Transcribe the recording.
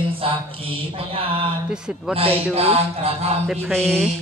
This is what they do. They pray.